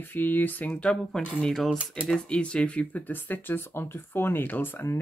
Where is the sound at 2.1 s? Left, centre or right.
Centre; by 5.0 s left.